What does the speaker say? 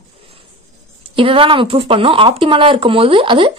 இதை தான் நம்ம ப்ரூஃப் பண்ணோம். ஆப்டிமலா இருக்கும் போது அது